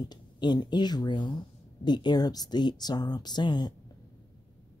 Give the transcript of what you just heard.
In Israel, the Arab states are upset.